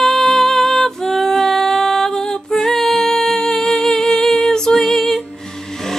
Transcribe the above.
ever, ever praise we.